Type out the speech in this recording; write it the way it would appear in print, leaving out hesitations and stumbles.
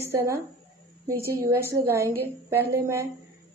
इस तरह नीचे यूएस लगाएंगे। पहले मैं